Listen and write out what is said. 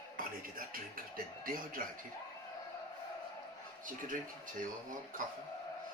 I needed that drink, I was dead dehydrated. Sick of drinking tea all the coffee.